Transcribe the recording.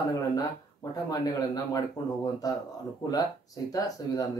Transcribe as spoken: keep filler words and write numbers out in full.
ಮಠ ಮಾನ್ಯಗಳನ್ನ ಮಾಡಿಕೊಂಡು ಹೋಗುವಂತ ಅನುಕೂಲ ಸಹಿತ ಸಂವಿಧಾನದ.